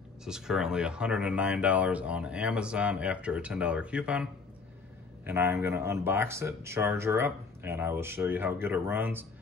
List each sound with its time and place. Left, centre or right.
0.2 s speech: centre